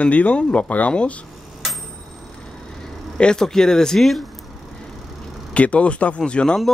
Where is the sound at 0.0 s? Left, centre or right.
Left.